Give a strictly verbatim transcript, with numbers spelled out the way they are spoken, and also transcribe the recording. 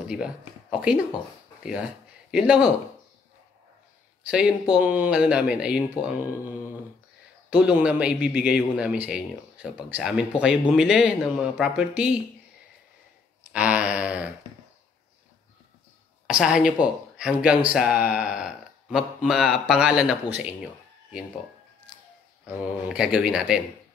Di ba? Okay na ho. Di ba? Yun lang ho. So, yun po ang ano namin, ayun po ang tulong na maibibigay ho namin sa inyo. So, pag sa amin po kayo bumili ng mga property, ah, asahan nyo po hanggang sa mapangalan na po sa inyo. Yun po ang gagawin natin.